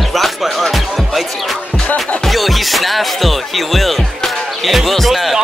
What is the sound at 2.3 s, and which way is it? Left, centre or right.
Music, centre.